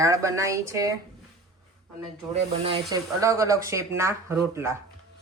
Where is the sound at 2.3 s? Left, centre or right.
Centre.